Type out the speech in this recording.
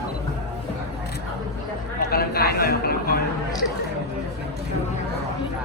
ออกกำลังกายหน่อยออกกำลังกาย